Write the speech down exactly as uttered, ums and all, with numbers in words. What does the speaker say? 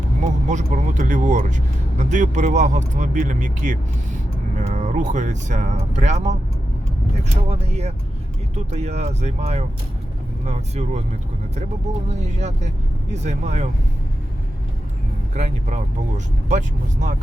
Мо- Можу повернути ліворуч. Надаю перевагу автомобілям, які м, е, рухаються прямо, якщо вони є. І тут я займаю, на цю розмітку не треба було наїжджати, і займаю м, крайнє праве положення. Бачимо знак.